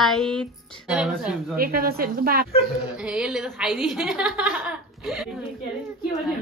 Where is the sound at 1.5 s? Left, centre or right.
Right.